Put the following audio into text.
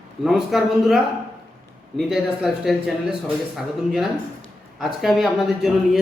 নমস্কার বন্ধুরা, নিতাই দাস লাইফস্টাইল চ্যানেলে সবাইকে স্বাগতম জানাই। আজকে আমি আপনাদের জন্য নিয়ে